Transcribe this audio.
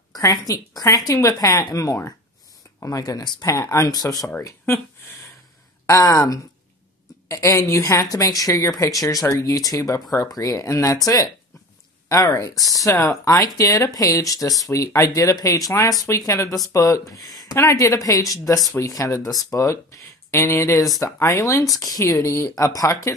Crafting with Pat and More. Oh my goodness, Pat, I'm so sorry. And you have to make sure your pictures are YouTube appropriate, and that's it. Alright, so I did a page this week. I did a page last week out of this book, and I did a page this week out of this book. And it is The Island's Cutie, a pocket